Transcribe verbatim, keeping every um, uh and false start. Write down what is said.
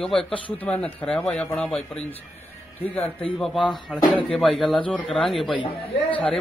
भाई कसूत मेहनत करे भाई अपना भाई प्रिंस, ठीक है। तई बाबा हल्के हल्के भाई गला जोर करांगे भाई सारे।